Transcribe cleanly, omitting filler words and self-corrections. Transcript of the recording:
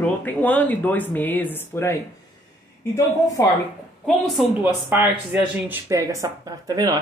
Tem 1 ano e 2 meses por aí. Então, conforme, como são duas partes e a gente pega essa, tá vendo?